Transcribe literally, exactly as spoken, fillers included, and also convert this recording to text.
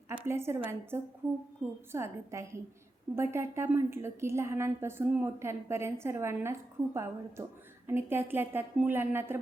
आपल्या सर्वांचं खूप खूप स्वागत आहे. बटाटा म्हटलं की लहानांपासून मोठ्यांपर्यंत सर्वांनाच खूप आवडतो आणि त्यातल्या त्यात मुलांना तर.